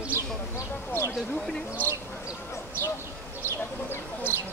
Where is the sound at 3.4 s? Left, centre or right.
Left.